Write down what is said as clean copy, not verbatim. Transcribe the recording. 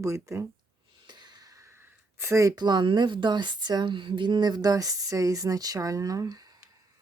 Робити. Цей план не вдасться, він не вдасться изначально.